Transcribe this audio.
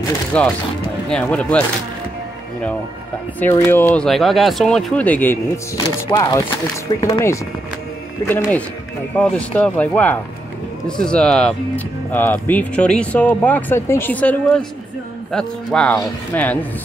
This is awesome. Like, yeah, what a blessing. You know, got cereals. Like, I got so much food they gave me. It's wow. It's freaking amazing. Freaking amazing. Like, all this stuff. Like, wow. This is a beef chorizo box, I think she said it was. That's wow, man. This is